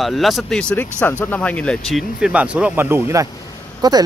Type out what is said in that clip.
Lacetti Scenic sản xuất năm 2009, phiên bản số động bản đủ như này. Có thể.